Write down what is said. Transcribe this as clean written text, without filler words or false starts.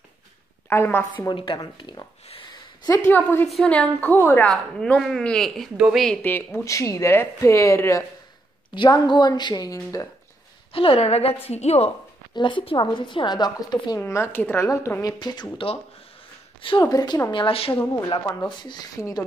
al massimo di Tarantino. Settima posizione ancora, non mi dovete uccidere, per Django Unchained. Allora ragazzi, io la settima posizione la do a questo film, che tra l'altro mi è piaciuto, solo perché non mi ha lasciato nulla quando ho finito.